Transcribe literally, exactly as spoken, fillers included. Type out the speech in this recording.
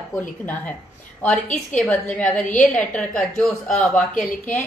आपको लिखना है। और इसके बदले में अगर ये लेटर का जो वाक्य लिखे हैं।